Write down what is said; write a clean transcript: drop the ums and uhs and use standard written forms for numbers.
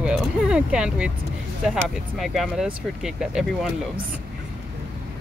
Well, I can't wait to have it. It's my grandmother's fruitcake that everyone loves.